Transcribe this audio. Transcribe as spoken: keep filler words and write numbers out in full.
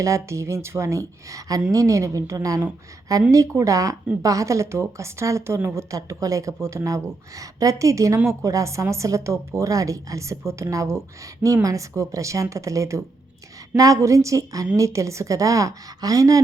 ఇలా దీవించు అని అన్నీ నేను వింటున్నాను. అన్నీ కూడా బాధలతో కష్టాలతో నువ్వు తట్టుకోలేకపోతున్నావు. ప్రతి దినము కూడా సమస్యలతో పోరాడి అలసిపోతున్నావు. నీ మనసుకు ప్రశాంతత లేదు. నా గురించి అన్నీ తెలుసు కదా, అయినా.